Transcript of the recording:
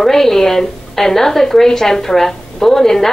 Aurelian, another great emperor, born in that